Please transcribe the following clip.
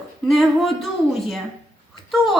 Не годує? Хто?